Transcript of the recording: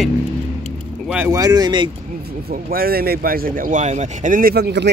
Why do they make bikes like that? Why? And then they fucking complain.